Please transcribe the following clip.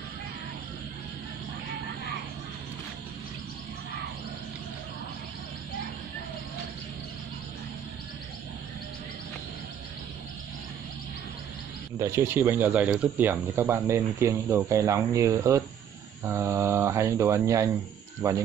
Để chữa trị bệnh dạ dày được dứt điểm thì các bạn nên kiêng những đồ cay nóng như ớt hay những đồ ăn nhanh và những.